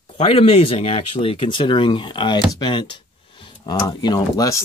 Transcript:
Quite amazing, actually, considering I spent, you know, less